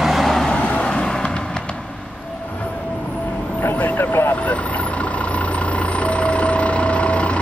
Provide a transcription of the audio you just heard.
Ploeg is ter plaatse.